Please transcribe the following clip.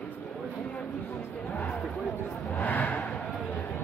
C'était quoi les tests?